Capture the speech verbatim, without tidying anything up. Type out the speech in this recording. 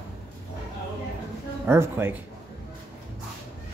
Earthquake.